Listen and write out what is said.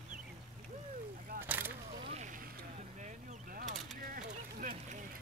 I got those bumps and manual down. Yeah.